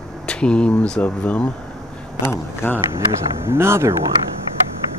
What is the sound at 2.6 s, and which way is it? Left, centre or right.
Speech, left.